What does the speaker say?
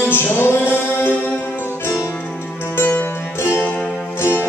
Join.